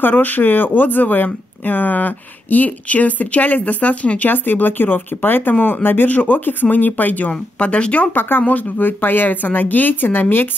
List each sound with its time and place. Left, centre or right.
0.0 s speech: left